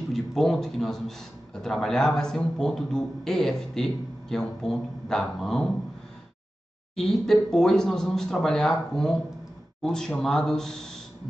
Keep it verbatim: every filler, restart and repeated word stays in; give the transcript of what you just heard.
De ponto que nós vamos trabalhar vai ser um ponto do E F T, que é um ponto da mão, e depois nós vamos trabalhar com os chamados